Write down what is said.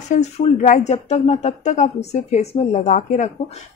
Friends, full dry जब तक ना तब तक आप उसे फेस में लगा के रखो।